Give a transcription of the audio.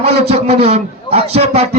समालोचक म्हणून अक्षय पाटील.